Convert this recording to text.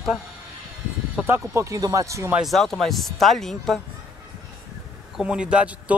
Só tá com um pouquinho do matinho mais alto, mas tá limpa. Comunidade toda.